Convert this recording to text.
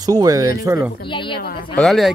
Sube del suelo. Y ahí es donde se Dale, hay.